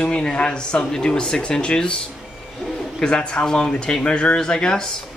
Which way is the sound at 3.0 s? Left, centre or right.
Centre.